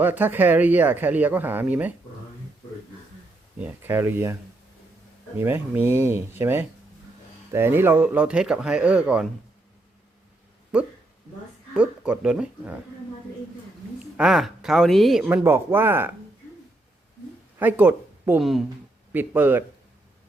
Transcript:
ว่าถ้า carrier carrier ก็หามีไหม เนี่ย carrier มีไหมมีใช่ไหม แต่อันนี้เรา test กับ higher ก่อน ปึ๊บ ปึ๊บ กดโดนไหม คราวนี้มันบอกว่า ให้กดปุ่มปิดเปิด